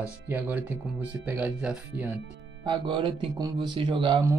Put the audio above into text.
E agora tem como você pegar desafiante. Agora tem como você jogar Among.